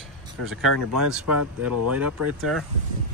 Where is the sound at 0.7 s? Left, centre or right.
Right.